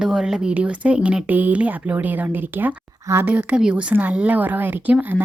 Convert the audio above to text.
അതുപോലുള്ള വീഡിയോസ് ഇങ്ങനെ daily upload ചെയ്തുകൊണ്ടിരിക്കുക. ആദ്യമൊക്കെ വ്യൂസ് നല്ല കുറവായിരിക്കും.